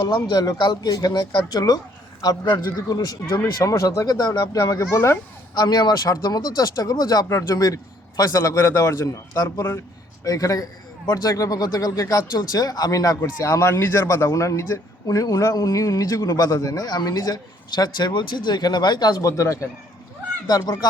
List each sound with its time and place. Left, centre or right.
0.1 s a man's voice: left
5.5 s a man's voice: left
7.3 s a man's voice: left
19.2 s a man's voice: left